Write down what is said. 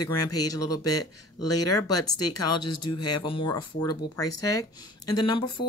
Instagram page a little bit later, but state colleges do have a more affordable price tag. And then number 4.